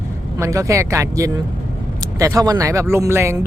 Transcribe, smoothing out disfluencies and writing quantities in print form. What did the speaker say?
มันก็แค่อากาศเย็น แต่ถ้าวันไหนแบบลมแรง